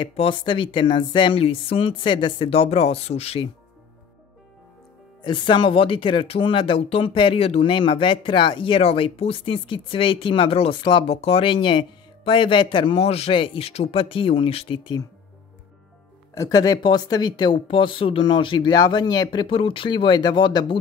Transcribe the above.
Postavite na zemlju i sunce da se dobro osuši. Samo vodite računa da u tom periodu nema vetra, jer ovaj pustinjski cvet ima vrlo slabo korenje, pa je vetar može iščupati i uništiti. Kada je postavite u posudu na oživljavanje, preporučljivo je da voda bude